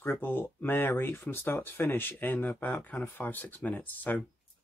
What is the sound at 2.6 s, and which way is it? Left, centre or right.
Speech, left.